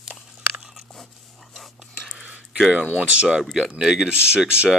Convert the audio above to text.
Okay, on one side we got negative 6x.